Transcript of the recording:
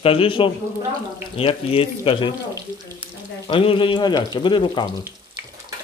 Скажи, що як є, скажи. Они вже не гарячі, бери руками.